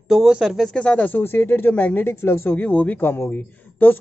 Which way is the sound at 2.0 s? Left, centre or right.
Left.